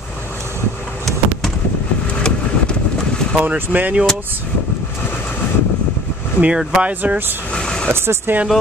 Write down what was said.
Owner's manuals, mirrored visors, assist handle.